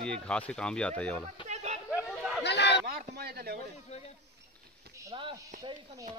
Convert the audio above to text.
ये घास के काम भी आता है ये वाला।